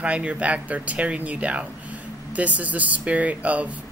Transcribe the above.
Behind your back, they're tearing you down. This is the spirit of